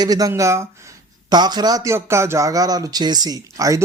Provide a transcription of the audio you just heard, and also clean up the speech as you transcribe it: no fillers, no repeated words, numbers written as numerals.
విధంగా తాఖిరాత్ యొక్క జాగారాలు చేసి 5